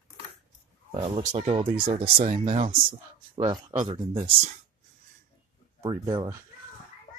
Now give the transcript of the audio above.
But it looks like all these are the same now. So, well, other than this Brie Bella.